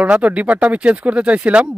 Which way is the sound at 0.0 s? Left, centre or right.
Right.